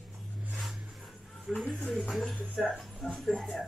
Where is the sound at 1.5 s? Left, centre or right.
Centre.